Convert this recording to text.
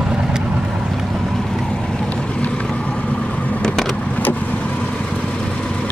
(no speech)